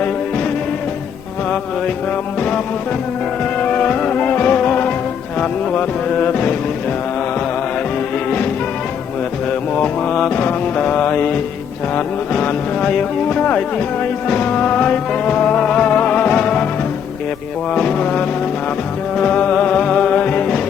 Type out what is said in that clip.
หากเอ่ยคำพร่ำเสนอ ฉันว่าเธอเต็มใจ เมื่อเธอมองมาครั้งใด ฉันอ่านใจรู้ได้ที่ในสายตา เก็บความรักหนักใจ